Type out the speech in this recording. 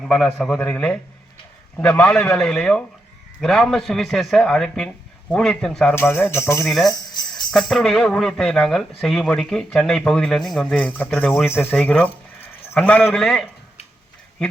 அன்பான சகோதரிகளே, இந்த மாலை வேளையிலையும் கிராம சுவிசேஷ அழைப்பின் ஊழியத்தின் சார்பாக இந்த பகுதியில் கர்த்தருடைய ஊழியத்தை நாங்கள் செய்யும்படிக்கு சென்னை பகுதியிலேருந்து இங்கே வந்து கர்த்தருடைய ஊழியத்தை செய்கிறோம். அன்பானவர்களே,